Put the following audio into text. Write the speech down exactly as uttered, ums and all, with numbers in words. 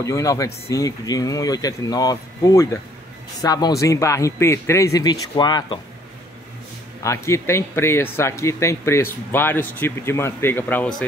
De um e noventa e cinco, de um e oitenta e nove. Cuida. Sabãozinho barrinho P três e vinte e quatro, ó. Aqui tem preço, aqui tem preço. Vários tipos de manteiga para você.